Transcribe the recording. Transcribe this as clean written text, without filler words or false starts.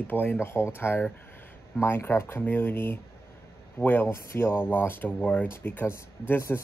People in the whole entire Minecraft community will feel a loss of words, because this is